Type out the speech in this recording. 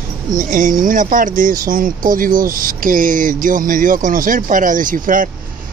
En ninguna parte, son códigos que Dios me dio a conocer para descifrar.